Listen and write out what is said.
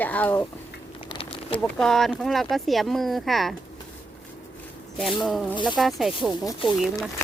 จะเอา อุปกรณ์ของเราก็เสียมือค่ะ เสียมือแล้วก็ใส่ถุงปุ๋ยมา